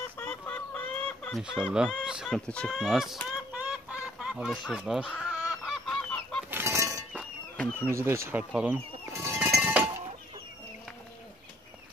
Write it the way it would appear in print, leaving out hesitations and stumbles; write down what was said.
İnşallah sıkıntı çıkmaz. Alışırlar. Hintimizi de çıkartalım.